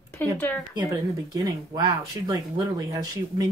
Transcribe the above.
Painter. Yeah, but in the beginning, wow, she like literally has she.